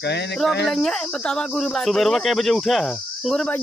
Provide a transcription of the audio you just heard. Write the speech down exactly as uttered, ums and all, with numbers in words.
रोक लेंगे बतावा गुरु। सुबह कै बजे उठा है? गुरु।